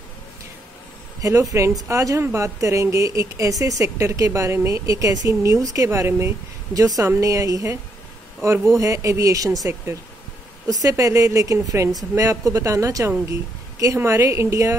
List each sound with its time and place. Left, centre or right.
1.2 s speech: right
6.7 s speech: right
10.7 s speech: right
11.5 s speech: right
13.3 s speech: right
13.9 s speech: right